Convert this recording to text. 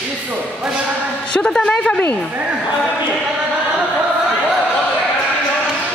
Chuta também, Fabinho.